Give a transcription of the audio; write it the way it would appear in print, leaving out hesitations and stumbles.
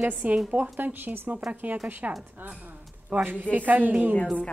Assim, é importantíssimo para quem é cacheado. Eu acho que fica lindo.